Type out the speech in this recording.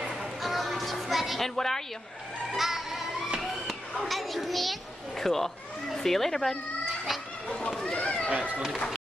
He's sweating. And what are you? I think man. Cool. See you later, bud. Bye. All right, let's go.